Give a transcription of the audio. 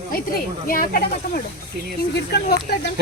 ಐತ್ರಿ, ನೀ ಆ ಕಡೆ ಮಕ್ಕ ಮಾಡು. ಹಿಂಗ್ ಹಿಡ್ಕೊಂಡು ಹೋಗ್ತಾ ಇದ್ದಂಗೆ.